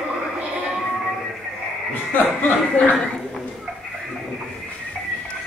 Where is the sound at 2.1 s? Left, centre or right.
Left.